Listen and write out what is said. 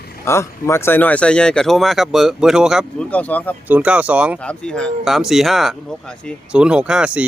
เอามักใส่หน่อยใส่ใหญ่กระโทรมาครับเบอร์โทรครับ 092ครับ 092 345 345 0654 0654